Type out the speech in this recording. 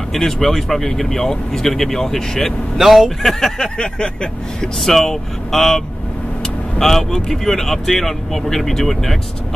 In his will, he's probably going to give me all. He's going to give me all his shit. No. So, we'll give you an update on what we're going to be doing next.